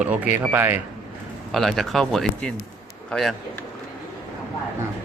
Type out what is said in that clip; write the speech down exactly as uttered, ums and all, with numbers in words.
ดโอเคเข้าไป พอหลังจากเข้าโหมด Engine เข้ายัง อ่า